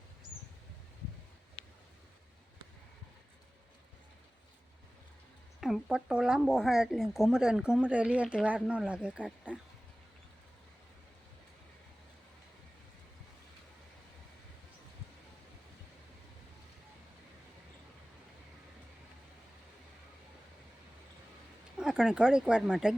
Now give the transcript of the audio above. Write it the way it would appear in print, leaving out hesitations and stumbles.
આમ પટ્ટો લાંબો હોય એટલે ઘૂમરે ને ઘૂમરે લે તો વાર ન લાગે કાઢતા. આખણે ઘડીક વારમાં.